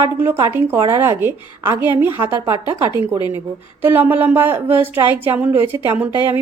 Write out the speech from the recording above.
পার্টগুলো কাটিং করার আগে আগে আমি হাতার পার্টটা কাটিং করে নেব। তো লম্বা লম্বা স্ট্রাইক যেমন রয়েছে তেমনটাই আমি।